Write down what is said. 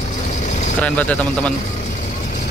Keren banget ya teman-teman.